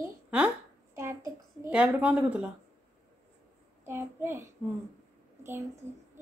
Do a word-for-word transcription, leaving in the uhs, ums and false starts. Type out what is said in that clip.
ହାଁ? ଟ୍ୟାବ୍ ଦେଖୁଥିଲି। ଟ୍ୟାବ୍ରେ କ'ଣ ଦେଖୁଥିଲ? ଟ୍ୟାବ୍ରେ ହୁଁ। ଗେମ୍ ଖେଳୁଥିଲି।